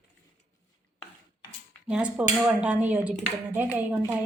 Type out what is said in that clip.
ഞാൻ സ്പൂണ് കൊണ്ടാണ് യോജിപ്പിക്കുന്നത്. കൈ കൊണ്ടായാൽ.